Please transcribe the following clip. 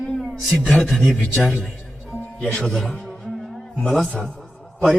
सिद्धार्थाने विचारले, यशोधरा, मला सांग.